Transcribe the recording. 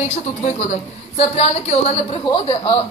Їх ще тут викладемо. Це пряники Олени Пригоди, а.